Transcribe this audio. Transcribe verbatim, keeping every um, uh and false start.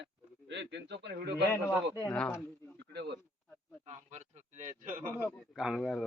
ए, त्यांचं पण व्हिडिओ हा. इकडे वर. कामगार.